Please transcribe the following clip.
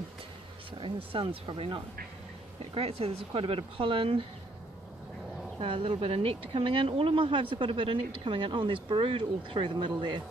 Sorry, the sun's probably not that great. So there's quite a bit of pollen, a little bit of nectar coming in. All of my hives have got a bit of nectar coming in. Oh, and there's brood all through the middle there.